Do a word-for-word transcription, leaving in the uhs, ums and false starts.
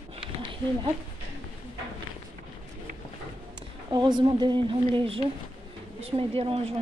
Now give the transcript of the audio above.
راح يلعب. Heureusement دايرين لهم les jeux باش ما يديرونجو.